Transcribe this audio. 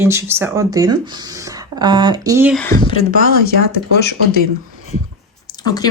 Закінчився один. І придбала я також один. Окрім